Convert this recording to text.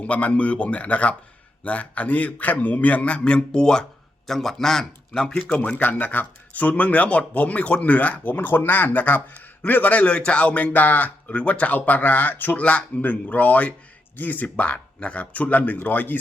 งประมาณมือผมเนี่ยนะครับนะอันนี้แค่หมูเมียงนะเมียงปัวจังหวัดน่านน้ำพริกก็เหมือนกันนะครับ สูตรเมืองเหนือหมด ผมไม่คนเหนือ ผมมันคนน่านนะครับ เลือกก็ได้เลยจะเอาแมงดา หรือว่าจะเอาปลาร้าชุดละ 120 บาทนะครับ ชุดละ